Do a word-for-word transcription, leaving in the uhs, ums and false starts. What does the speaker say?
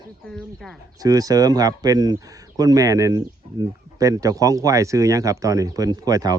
เติมจ้ะ ซื้อเสริมครับ เป็นคุณแม่เนี่ย เป็นเจ้าของควายซื้อหยังครับ ตอนนี้เพิ่นควายเฒ่า